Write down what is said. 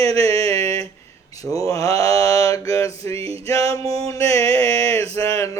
રે, સોહાગ શ્રી જમુનેશનો.